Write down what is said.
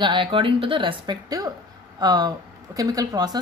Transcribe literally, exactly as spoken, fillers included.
According to the respective chemical process.